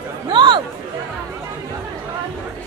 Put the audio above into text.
No.